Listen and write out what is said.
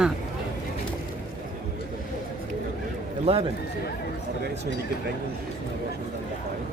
าก 11. Aber da ist schon die Getränke und sind aber schon dann dabei.